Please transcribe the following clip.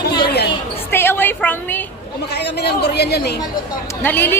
Stay away from me. Kumakain kami ng durian yan eh. Nalili.